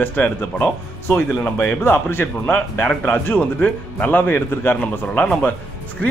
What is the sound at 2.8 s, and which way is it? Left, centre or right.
Speech, centre.